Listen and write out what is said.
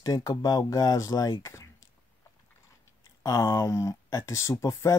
Think about guys like at the super